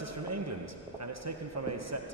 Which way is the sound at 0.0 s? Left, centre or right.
Right.